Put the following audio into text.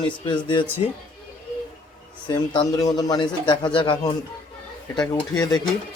Space দিয়েছি, same tandoori মতন বানিয়েছে। দেখা যাক এখন এটাকে উঠিয়ে দেখি।